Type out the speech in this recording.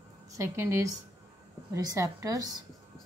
Second is receptors.